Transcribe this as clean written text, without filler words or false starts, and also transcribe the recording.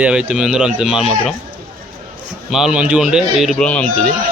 5900 అమ్ముతుంది mall మాత్రం. Mall మంచిగా ఉంటే 1000 రూపాయలు అమ్ముతుంది.